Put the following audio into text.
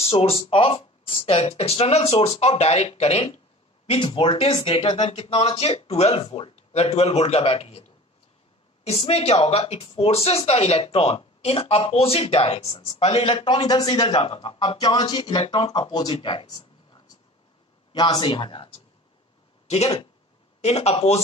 Source of external source of direct current with voltage greater than कितना होना चाहिए, 12 volt. अगर 12 वोल्ट का बैटरी है तो इसमें क्या होगा, it forces the electron in opposite directions. पहले इलेक्ट्रॉन इधर से इधर जाता था, अब क्या होना चाहिए, electron opposite direction में जाना चाहिए, यहां से यहां जाना चाहिए, ठीक है ना, इन अपोजिट।